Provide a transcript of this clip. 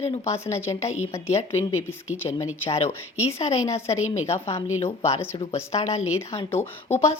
ఉపాసన జంట ఈ మధ్య ట్విన్ బేబీస్ కి జన్మనిచ్చారు. ఈసారైనా సరే మెగా ఫ్యామిలీలో వారసుడు వస్తాడా లేదా అంటూ ఉపాసన.